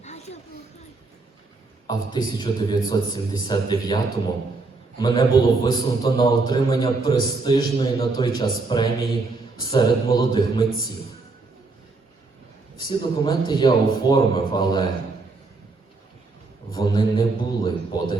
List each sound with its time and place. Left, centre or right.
0.0 s a sound: left
1.9 s a man's voice: centre
12.9 s a man's voice: centre
16.7 s a man's voice: centre